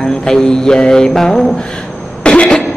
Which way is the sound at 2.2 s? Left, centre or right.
Centre.